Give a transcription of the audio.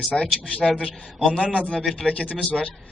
Sahip çıkmışlardır. Onların adına bir plaketimiz var.